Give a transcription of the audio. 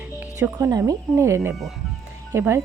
কিছুক্ষণ আমি নেড়ে নেব। এবার।